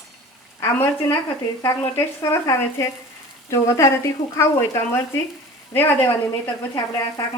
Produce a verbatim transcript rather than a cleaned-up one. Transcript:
આ મરચી નાખવાથી શાકનો ટેસ્ટ સરસ આવે છે. જો વધારે તીખું ખાવું હોય તો આ મરચી રહેવા દેવાની, નહીંતર પછી આપણે આ શાક.